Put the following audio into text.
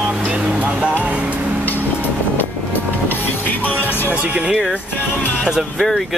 As you can hear, has a very good